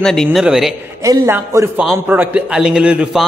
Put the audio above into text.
Dinner വരെ എല്ലാം ഒരു ഫാം പ്രൊഡക്റ്റ് അല്ലെങ്കിൽ ഒരു ഫാം.